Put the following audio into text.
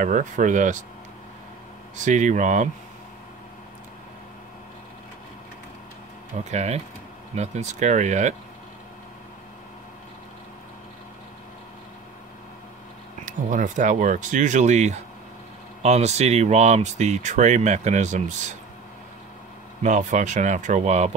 For the cdrom. Okay, nothing scary yet. I wonder if that works. Usually on the cdroms, the tray mechanisms malfunction after a while.